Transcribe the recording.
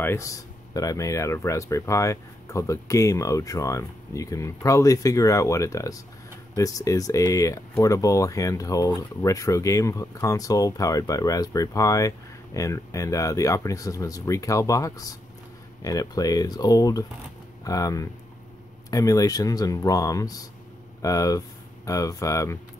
Device that I made out of Raspberry Pi called the Game-O-Tron. You can probably figure out what it does. This is a portable handheld retro game console powered by Raspberry Pi, and the operating system is Recalbox, and it plays old emulations and ROMs of